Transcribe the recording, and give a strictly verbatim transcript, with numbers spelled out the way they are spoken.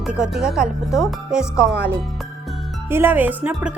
కొద్ది కొద్దిగా కలుపుతూ వేసుకోవాలి. ఇలా వేసినప్పుడు.